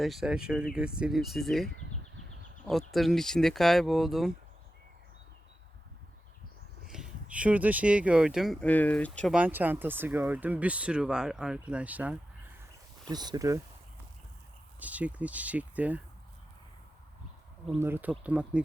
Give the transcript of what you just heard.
Arkadaşlar şöyle göstereyim size. Otların içinde kayboldum. Şurada şeyi gördüm. Çoban çantası gördüm. Bir sürü var arkadaşlar. Bir sürü. Çiçekli çiçekli. Onları toplamak ne